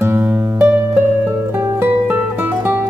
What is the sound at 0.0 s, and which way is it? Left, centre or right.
Music, right.